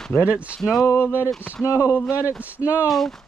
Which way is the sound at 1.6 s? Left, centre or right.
Left.